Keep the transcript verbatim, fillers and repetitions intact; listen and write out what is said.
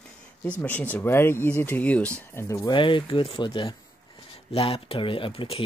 This machine is very easy to use and very good for the laboratory application.